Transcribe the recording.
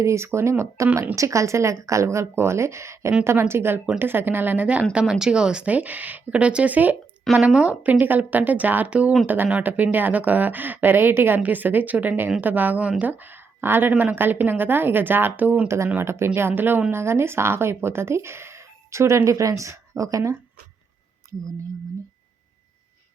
తీసుకొని మొత్తం మంచి కలిసేలాగా కలుపుకోవాలి. ఎంత మంచిగా కలుపుకుంటే సకినాలు అనేది అంత మంచిగా వస్తాయి. ఇక్కడ వచ్చేసి మనము పిండి కలుపుతుంటే జారుతూ ఉంటుంది అన్నమాట పిండి, అదొక వెరైటీగా అనిపిస్తుంది. చూడండి ఎంత బాగా ఉందో. ఆల్రెడీ మనం కలిపినాం కదా, ఇక జారుతూ ఉంటుంది అన్నమాట పిండి. అందులో ఉన్నా కానీ సాఫ్ అయిపోతుంది. చూడండి ఫ్రెండ్స్, ఓకేనా.